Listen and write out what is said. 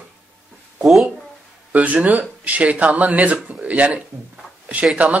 Qul özünü şeytandan necə, yəni şeytandan.